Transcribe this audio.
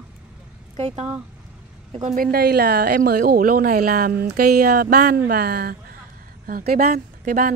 Cây to. Thế còn bên đây là em mới ủ lô này là cây ban và cây ban.